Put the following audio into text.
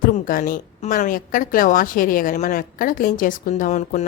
Bathroom కానీ, మనం ఎక్కడ వాష్ ఏరియా కానీ, మనం ఎక్కడ క్లీన్ చేసుకుందాం అనుకున్నా.